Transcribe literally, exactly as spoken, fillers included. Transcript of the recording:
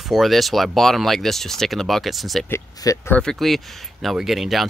For this, well, I bought them like this to stick in the bucket since they fit perfectly. Now we're getting down.